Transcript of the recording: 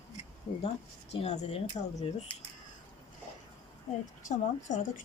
Buradan cenazelerini kaldırıyoruz. Evet, tamam. Sonra da